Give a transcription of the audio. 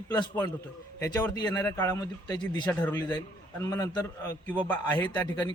Plus point होतो. ह्याच्यावरती येणाऱ्या काळामध्ये त्याची दिशा ठरवली जाईल आणि मग नंतर की बाबा आहे त्या ठिकाणी.